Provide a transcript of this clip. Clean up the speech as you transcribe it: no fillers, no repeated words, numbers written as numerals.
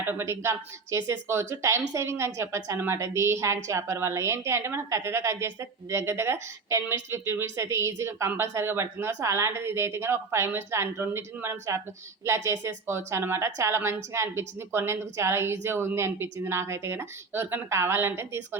ఆటోమేటిక్గా చేసేసుకోవచ్చు. Time saving అని చెప్పొచ్చు అనమాట ఇది హ్యాండ్ చాపర్ వల్ల. ఏంటి అంటే మనం కత్తితో కట్ చేస్తే దగ్గర దగ్గర 10 మినిట్స్ 15 మినిట్స్ అయితే ఈజీగా కంపల్సరీగా పడుతుంది. సో అలాంటిది ఇదైతే కనుక ఒక 5 మినిట్స్లో రెండింటిని మనం చాప్ ఇలా చేసేసుకోవచ్చు అనమాట. చాలా మంచిగా అనిపించింది, కొనేందుకు చాలా ఈజీగా ఉంది అనిపించింది నాకైతే కనుక. ఎవరికైనా కావాలంటే తీసుకొని.